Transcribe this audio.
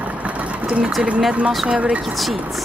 Moet ik natuurlijk net mazzel hebben dat je het ziet.